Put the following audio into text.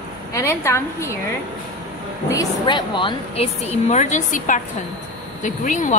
And then down here, this red one is the emergency button. The green one.